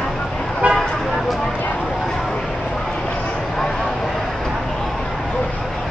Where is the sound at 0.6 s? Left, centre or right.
Right.